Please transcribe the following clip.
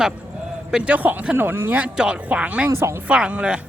แบบเป็นเจ้าของถนนเงี้ย จอดขวางแม่งสองฝั่งเลย